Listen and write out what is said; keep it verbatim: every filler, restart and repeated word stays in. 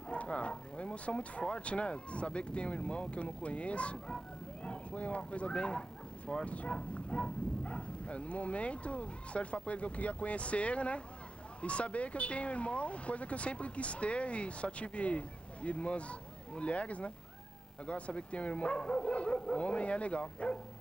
Ah, uma emoção muito forte, né? Saber que tem um irmão que eu não conheço, foi uma coisa bem forte. É, no momento, gostaria de falar pra ele que eu queria conhecer, né? E saber que eu tenho um irmão, coisa que eu sempre quis ter e só tive irmãs mulheres, né? Agora saber que tem um irmão homem é legal.